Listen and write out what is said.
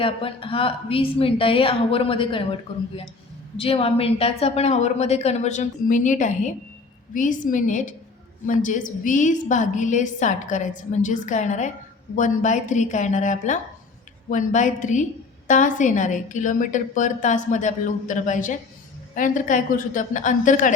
आपण हा 20 मिनटं हे आवरमध्ये कन्वर्ट करून घेऊया. जेव्हा मिनटाचं आपण आवरमध्ये कन्वर्जन, मिनिट आहे, 20 मिनिट म्हणजेच 20 भागिले 60 करायचं, म्हणजेच काय येणार आहे? 1/3. काय येणार आहे आपला? 1/3 तास येणार आहे. किलोमीटर पर तासमध्ये आपल्याला उत्तर पाहिजे. त्यानंतर काय करू शकतो आपण? अंतर काढायचं.